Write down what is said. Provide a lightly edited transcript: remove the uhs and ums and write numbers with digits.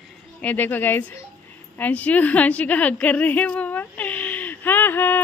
ये देखो गाइस, अंशु अंशु का हक कर रहे हैं मम्मा। हाँ।